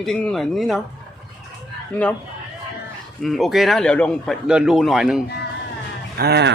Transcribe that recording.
จริงๆหน่อยนี่เนาะ นี่เนาะ โอเคนะ เดี๋ยวลองไปเดินดูหน่อยนึง